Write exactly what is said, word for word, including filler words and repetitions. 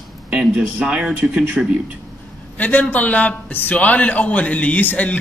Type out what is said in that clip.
And desire to contribute. إذا طلاب، السؤال الأول اللي يسأل.